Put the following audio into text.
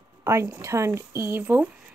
I turned evil.